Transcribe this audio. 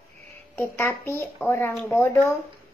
Tetapi orang bodoh.